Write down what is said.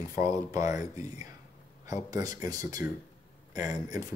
Followed by the Help Desk Institute and